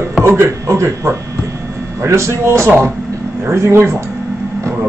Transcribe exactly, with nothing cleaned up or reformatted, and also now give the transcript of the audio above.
Okay, okay, right. Okay. I just sing a little song, everything will be fine.